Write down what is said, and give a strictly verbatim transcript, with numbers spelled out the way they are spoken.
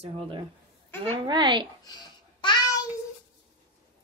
Holder. All right. Bye.